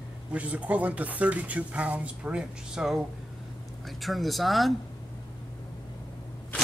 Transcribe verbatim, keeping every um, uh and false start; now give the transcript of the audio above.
which is equivalent to thirty-two pounds per inch. So I turn this on.